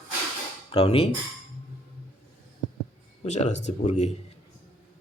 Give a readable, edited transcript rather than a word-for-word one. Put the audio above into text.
Brownie हुशार असते पोरगी.